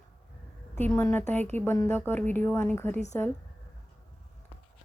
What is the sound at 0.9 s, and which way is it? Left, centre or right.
Speech, centre.